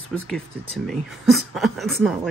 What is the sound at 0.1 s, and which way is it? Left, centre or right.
Speech, centre.